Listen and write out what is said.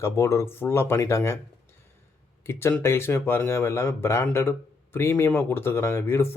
Cupboard work ஃபுல்லாக பண்ணிட்டாங்க. Kitchen டைல்ஸுமே பாருங்கள், எல்லாமே பிராண்டடு ப்ரீமியமாக கொடுத்துருக்குறாங்க. வீடு.